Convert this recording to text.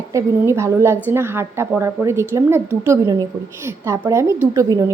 একটা বিনুনি ভালো লাগছে না, হারটা পরার পরে দেখলাম না দুটো বিনুনি করি, তারপরে আমি দুটো বিনুনি।